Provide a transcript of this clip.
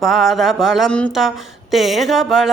பாதபலம் தா தேகபலம்.